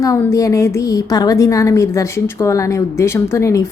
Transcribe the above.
ఉంది అనేది ఈ పర్వదినాన మీరు దర్శించుకోవాలనే ఉద్దేశంతో నేను ఈ